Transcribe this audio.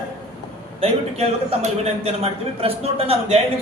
ದಯವಿಟ್ಟು ಕೇಳಬೇಕು ತಮ್ಮಲ್ಲಿ ವಿನಂತಿಯನ್ನು ಮಾಡ್ತೀವಿ. ಪ್ರೆಸ್ ನೋಟನ್ನ ಒಂದು 2 ನಿಮಿಷ.